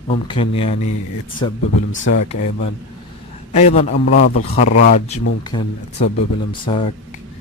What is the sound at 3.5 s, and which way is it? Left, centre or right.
A man's voice, centre.